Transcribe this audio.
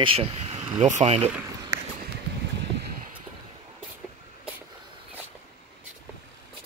You'll find it.